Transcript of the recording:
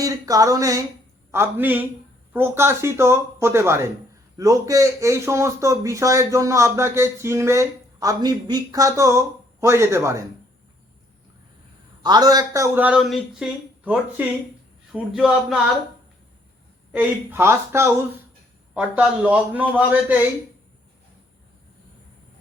কারণে আপনি প্রকাশিত হতে পারেন। লোকে এই সমস্ত বিষয়ের জন্য আপনাকে চিনবে, আপনি বিখ্যাত হয়ে যেতে পারেন। আরও একটা উদাহরণ নিচ্ছি, ধরছি সূর্য আপনার এই ফার্স্ট হাউস অর্থাৎ লগ্নভাবেতেই।